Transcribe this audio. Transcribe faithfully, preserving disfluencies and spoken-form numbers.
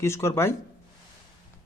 Q square by.